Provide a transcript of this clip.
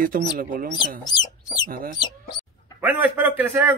Esto la volvemos a dar. Bueno, espero que les haya